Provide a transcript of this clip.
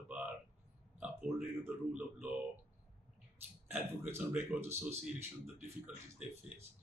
The bar, upholding of the rule of law, Advocates on Records Association, the difficulties they face.